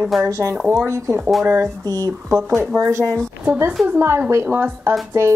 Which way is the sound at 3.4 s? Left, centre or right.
Right.